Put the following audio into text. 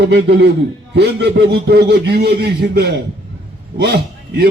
లేదు. కేంద్ర ప్రభుత్వం ఒక జీవో తీసిందా? వా.